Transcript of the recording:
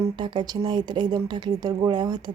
टाकायची नाही तर एकदम टाकली तर गोळ्या होतात.